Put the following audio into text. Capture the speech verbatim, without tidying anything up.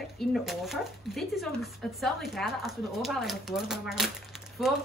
In de oven. Dit is op hetzelfde graden als we de oven al hebben voorverwarmd voor.